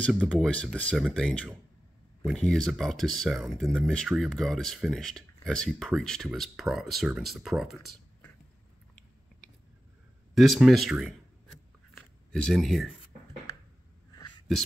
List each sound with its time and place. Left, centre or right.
0.0 s speech: centre
10.3 s speech: centre
12.3 s speech: centre